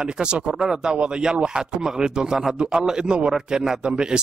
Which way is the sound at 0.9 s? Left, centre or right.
Right.